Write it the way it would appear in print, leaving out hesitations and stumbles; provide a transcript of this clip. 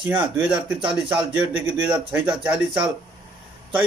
सिंह 2043 साल जेठदेखि 2046 साल।